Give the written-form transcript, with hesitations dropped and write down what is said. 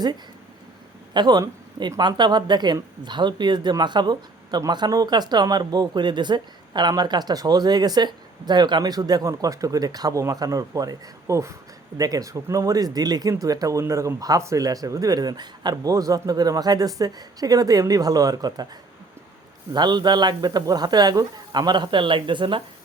এখন এই পান্তা ভাত দেখেন ঝাল পেঁয়াজ দিয়ে মাখাবো। তা মাখানোর কাজটা আমার বউ করে দিয়েছে, আর আমার কাজটা সহজ হয়ে গেছে। যাই হোক, আমি শুধু এখন কষ্ট করে খাবো মাখানোর পরে। ওফ, দেখেন শুকনো মরিচ দিলে কিন্তু একটা অন্যরকম ভাব চলে আসে, বুঝতে পেরেছেন? আর বউ যত্ন করে মাখাই দিচ্ছে, সেখানে তো এমনি ভালো হওয়ার কথা। ঝাল যা লাগবে তা বউর হাতে লাগুক, আমার হাতে আর লাগতেছে না।